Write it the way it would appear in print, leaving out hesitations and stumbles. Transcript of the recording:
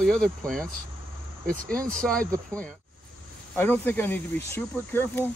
The other plants, it's inside the plant. I don't think I need to be super careful.